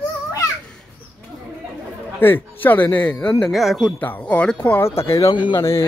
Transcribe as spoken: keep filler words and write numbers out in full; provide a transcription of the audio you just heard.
嘿，少年的，咱两个爱奋斗哦！你看，大家拢按呢。